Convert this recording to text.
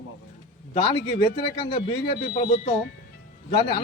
దానికి వ్యతిరేకంగా బీజేపీ ప్రభుత్వం దాన్ని.